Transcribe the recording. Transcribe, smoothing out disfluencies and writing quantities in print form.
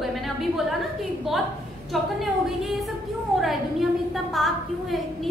गए। मैंने अभी बोला ना कि बहुत चौकन्ने हो गई कि ये सब क्यों हो रहा है, दुनिया में इतना पाप क्यों है, इतनी।